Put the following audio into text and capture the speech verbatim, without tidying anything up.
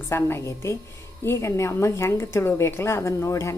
ಸಣ್ಣಾಗೈತಿ. ಈಗ ನಮಗೆ ಹೆಂಗೆ ತಿಳುಬೇಕಲ್ಲ ಅದನ್ನು ನೋಡಿ. ಹೆಂಗೆ.